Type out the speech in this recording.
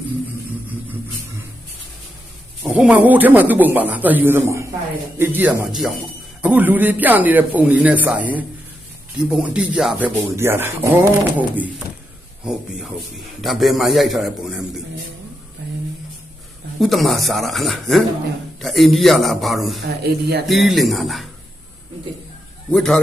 ဟိုမှာဟိုထဲမှာသူ့ပုံပါလား။သွားယူသမှာ ပါတယ်။ အေးကြည့်ရမှာကြည့်အောင်အခုလူတွေပြနေတဲ့ပုံတွေနဲ့စာရင်ဒီပုံအတိအကျပဲပုံပြတာ။ဩဟုတ်ပြီဟုတ်ပြီဟုတ်ပြီ။ဒါဘယ်မှာရိုက်ထားတဲ့ပုံလဲမသိဘူး။ဥတ္တမစာရဟလားဟမ်ဒါအိန္ဒိယလားဘာတော့ အဲအိန္ဒိယ။ သီရိလင်္ကာလား။ ဟုတ်တယ်။ ဝတ်ထား။